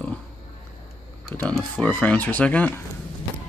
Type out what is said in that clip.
Put down the floor frames for a second.